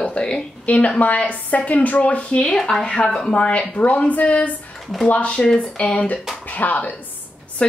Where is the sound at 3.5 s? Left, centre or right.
Left.